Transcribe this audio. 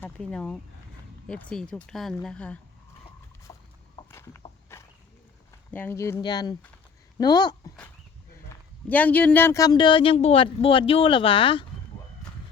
ค่ะพี่น้อง FC ทุกท่านนะคะ ยังยืนยัน นุ ยังยืนยันคำเดิมยังบวชอยู่เหรอวะ?